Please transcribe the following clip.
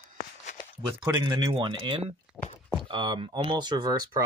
With putting the new one in, almost reverse process.